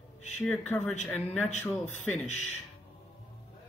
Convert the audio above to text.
Sheer coverage and natural finish.